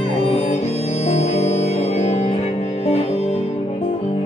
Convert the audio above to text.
(no speech)